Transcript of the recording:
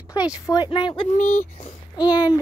Plays Fortnite with me, and.